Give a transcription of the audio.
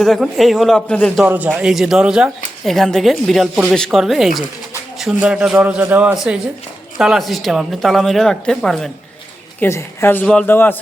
দেখুন, এই হলো আপনাদের দরজা। এই যে দরজা, এখান থেকে বিড়াল প্রবেশ করবে। এই যে সুন্দর একটা দরজা দেওয়া আছে, এই যে তালা সিস্টেম, আপনি তালা মেরে রাখতে পারবেন। ঠিক আছে, হ্যাজ বল দেওয়া আছে।